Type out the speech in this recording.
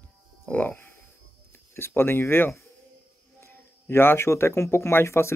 Olha lá, ó. Vocês podem ver, ó. Já achou até com um pouco mais de facilidade.